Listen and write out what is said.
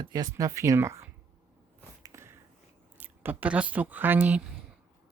Jest na filmach. Po prostu, kochani,